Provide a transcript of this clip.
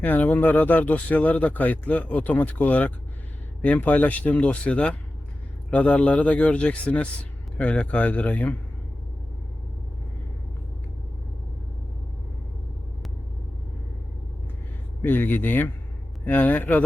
Yani bunda radar dosyaları da kayıtlı. Otomatik olarak benim paylaştığım dosyada radarları da göreceksiniz. Şöyle kaydırayım. Bilgi diyeyim. Yani radar